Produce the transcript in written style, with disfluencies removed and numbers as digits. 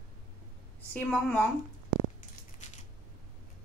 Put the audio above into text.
Si Mongmong.